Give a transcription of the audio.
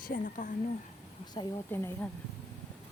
Siya nakaano, sayote na yan.